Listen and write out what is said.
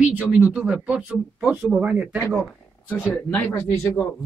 Pięciominutowe podsumowanie tego, co się najważniejszego.